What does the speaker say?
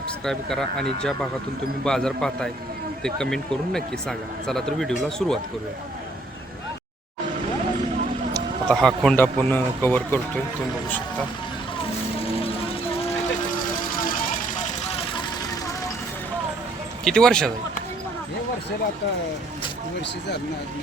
Subscribe करा आणि ज्या भागातून तुम्ही बाजार पाहताय ते कमेंट करून नक्की सांगा. चला तर व्हिडिओला सुरुवात करूया. आता हा खोंड आपण कव्हर करतोय, तुम्ही बघू शकता. किती वर्षाचा आहे? हे वर्षाला आता वर्ष झालं ना.